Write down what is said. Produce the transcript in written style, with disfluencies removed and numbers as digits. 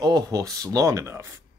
Ojos long enough.